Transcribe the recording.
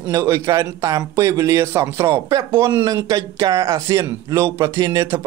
នៅអ៊ុយក្រែនតាមពេលវេលាសមស្រប។ ពាក់ព័ន្ធនឹងកិច្ចការអាស៊ាន លោកប្រធានាធិប